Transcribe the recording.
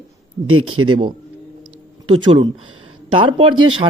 দেখিয়ে দেব। তো চলুন, তারপর যে